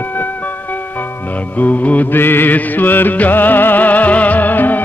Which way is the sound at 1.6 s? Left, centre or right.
Left.